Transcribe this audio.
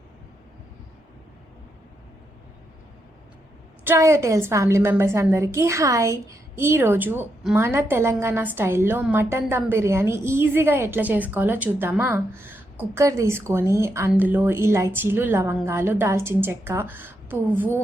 Trio tiles family members అందరికీ hi. ఈరోజు మన తెలంగాణ స్టైల్లో మటన్ దమ్ బిర్యానీ ఈజీగా ఎట్లా చేసుకోవాలో చూద్దామా. కుక్కర్ తీసుకొని అందులో ఇలైచీలు, లవంగాలు, దాల్చిన చెక్క, పువ్వు.